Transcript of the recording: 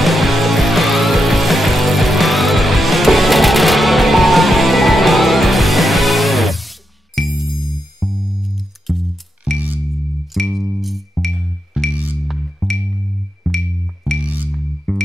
(no speech)